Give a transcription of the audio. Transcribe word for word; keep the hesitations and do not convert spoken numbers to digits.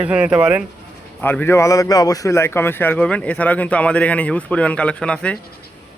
শুনে নিতে পারেন। আর ভিডিও ভালো লাগলে অবশ্যই like, comment, share করবেন। এছাড়াও কিন্তু আমাদের এখানে হিউজ পরিমাণ কালেকশন আছে।